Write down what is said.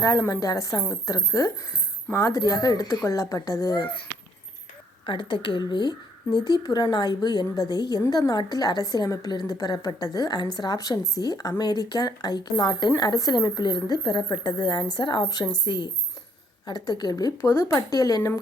பாராளுமன்ற அரசாங்கத்திற்கு மாதிரியாக எடுத்துக்கொள்ளப்பட்டது. அடுத்த கேள்வி, நிதி புறனாய்வு என்பதை எந்த நாட்டில் அரசியலமைப்பிலிருந்து பெறப்பட்டது? Answer option C, அமெரிக்க ஐக்கிய நாட்டின் அரசியலமைப்பிலிருந்து பெறப்பட்டது. Answer option C. அடுத்த கேள்வி, பொது பட்டியல் என்னும்